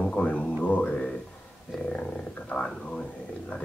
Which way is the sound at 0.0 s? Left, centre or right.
Left.